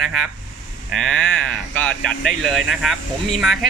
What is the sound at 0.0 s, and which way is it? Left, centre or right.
Speech, centre.